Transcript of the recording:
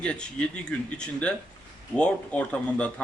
Geç 7 gün içinde Word ortamında.